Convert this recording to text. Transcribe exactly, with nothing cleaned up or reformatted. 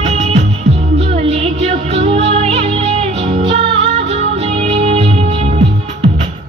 बोले जो कोयल बागों में।